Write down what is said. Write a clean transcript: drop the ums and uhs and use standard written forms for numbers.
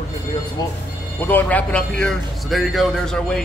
So we'll go and wrap it up here. So there you go. There's our weight.